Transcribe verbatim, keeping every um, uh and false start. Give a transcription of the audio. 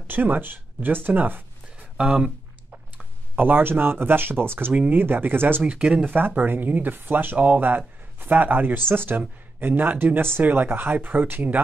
Too much, just enough. Um, a large amount of vegetables, because we need that, because as we get into fat burning, you need to flush all that fat out of your system and not do necessarily like a high protein diet.